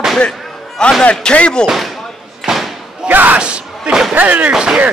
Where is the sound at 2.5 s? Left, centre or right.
Centre.